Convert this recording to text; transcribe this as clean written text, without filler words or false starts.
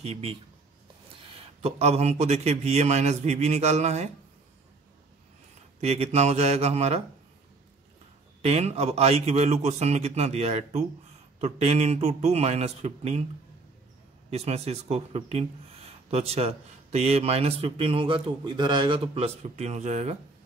VB। तो अब हमको देखिए VA minus VB निकालना है, तो ये कितना हो जाएगा हमारा 10। अब आई की वैल्यू क्वेश्चन में कितना दिया है 2, तो 10 into 2 minus 15, इसमें से इसको 15, तो अच्छा तो ये माइनस 15 होगा तो इधर आएगा तो प्लस 15 हो जाएगा।